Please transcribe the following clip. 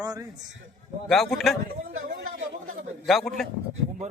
गाव कुठलं? गाव कुठलं?